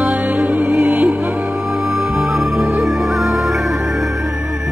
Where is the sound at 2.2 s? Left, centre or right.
Centre.